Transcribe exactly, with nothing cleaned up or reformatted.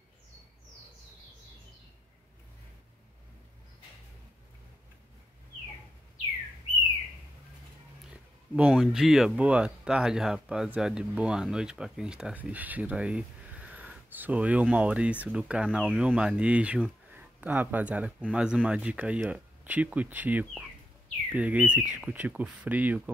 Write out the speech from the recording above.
Bom dia, boa tarde, rapaziada, e boa noite para quem está assistindo aí. Sou eu, Maurício, do canal Meu Manejo. Então, rapaziada, com mais uma dica aí, ó, tico-tico. Peguei esse tico-tico frio.